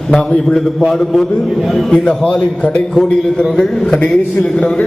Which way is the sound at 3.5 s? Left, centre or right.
Centre.